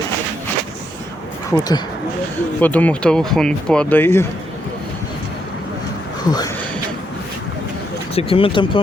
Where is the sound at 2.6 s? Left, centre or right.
Centre.